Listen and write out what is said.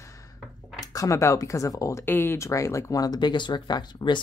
Come about because of old age, right? Like one of the biggest risk